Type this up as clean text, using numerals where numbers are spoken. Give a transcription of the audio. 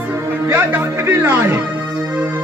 Yeah, don't even lie.